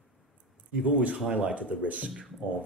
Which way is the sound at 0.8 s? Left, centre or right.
Right.